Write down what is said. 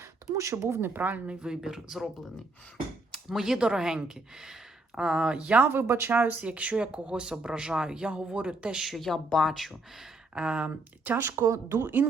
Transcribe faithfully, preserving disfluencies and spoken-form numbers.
Тому що був неправильний вибір зроблений. Мої дорогенькі, а, я вибачаюсь, якщо я когось ображаю. Я говорю те, що я бачу. Е, Тяжко.